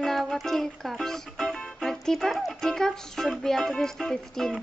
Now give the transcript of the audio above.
Our teacups. My teacups should be at least 15.